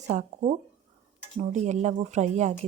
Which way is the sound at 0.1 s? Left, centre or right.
Right.